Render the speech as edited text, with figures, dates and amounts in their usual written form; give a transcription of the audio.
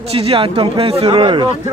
치지 않던 펜스를.